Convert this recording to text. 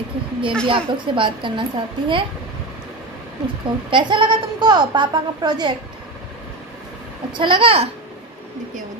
ये भी आप लोग से बात करना चाहती है। उसको कैसा लगा तुमको पापा का प्रोजेक्ट? अच्छा लगा? देखिए।